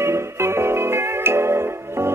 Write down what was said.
(no speech)